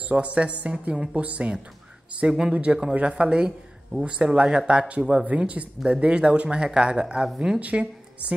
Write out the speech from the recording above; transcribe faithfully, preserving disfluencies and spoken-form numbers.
Só sessenta e um por cento. Segundo dia, como eu já falei, o celular já tá ativo há vinte, desde a última recarga há vinte e cinco.